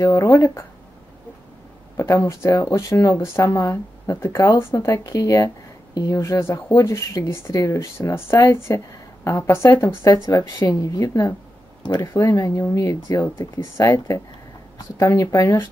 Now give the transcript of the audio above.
Видеоролик, потому что я очень много сама натыкалась на такие, и уже заходишь, регистрируешься на сайте. А по сайтам, кстати, вообще не видно. В Oriflame они умеют делать такие сайты, что там не поймешь.